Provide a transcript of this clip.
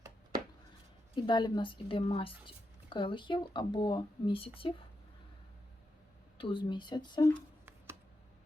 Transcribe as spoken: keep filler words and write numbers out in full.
І далі в нас іде масть келихів або місяців, туз місяця.